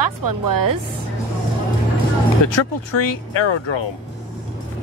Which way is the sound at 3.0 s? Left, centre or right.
Left.